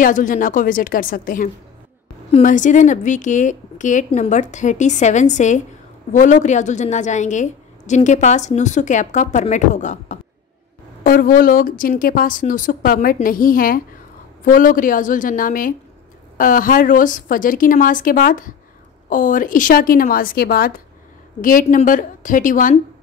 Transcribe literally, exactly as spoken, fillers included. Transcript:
रियाजुल जन्ना को विज़िट कर सकते हैं। मस्जिद नबवी के gate number thirty seven से वो लोग रियाजुल जन्ना जाएंगे जिनके पास नुसुक ऐप का परमिट होगा, और वो लोग जिनके पास नुसुक परमिट नहीं है वो लोग रियाजुल जन्ना में हर रोज़ फ़जर की नमाज़ के बाद और ईशा की नमाज़ के बाद gate number thirty one.